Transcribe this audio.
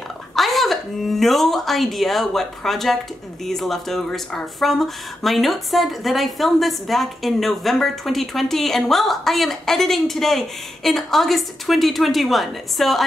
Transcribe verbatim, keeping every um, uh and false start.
I have no idea what project these leftovers are from. My note said that I filmed this back in November twenty twenty, and well, I am editing today in August twenty twenty-one. So I